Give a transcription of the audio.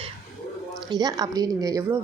இதை அப்படியே நீங்கள் எவ்வளோ